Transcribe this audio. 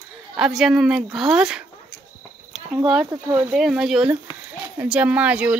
अब जानु मैं घर। घर तो थोड़ी देर में जोलू, जब माँ जोली।